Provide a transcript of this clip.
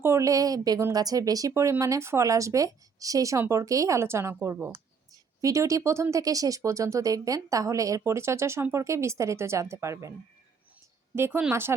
করলে বেগুন গাছের বেশি পরিমাণে ফল আসবে সেই সম্পর্কেই আলোচনা করব। ভিডিওটি প্রথম থেকে শেষ পর্যন্ত দেখবেন, তাহলে এর পরিচর্যা সম্পর্কে বিস্তারিত জানতে পারবেন। দেখুন।